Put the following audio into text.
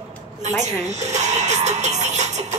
My turn.